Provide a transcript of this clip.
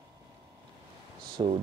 So